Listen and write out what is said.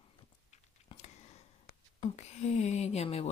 Ok, ya me voy.